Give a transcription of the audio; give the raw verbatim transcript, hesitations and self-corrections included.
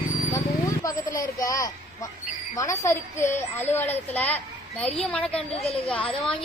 நம்ம ஊர் பக்கத்துல இருக்க வ- வனச்சரக்கு அலுவலகத்துல நிறைய மரக்கன்றுகள் இருக்கு. அதை வாங்கி.